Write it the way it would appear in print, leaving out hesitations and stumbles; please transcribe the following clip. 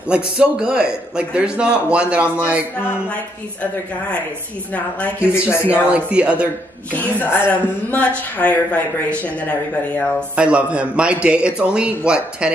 Like, so good. Like, there's not one that I'm like, He's not like these other guys. He's not like everybody He's just not else. Like the other guys. He's at a much higher vibration than everybody else. I love him. My day, it's only, what, 10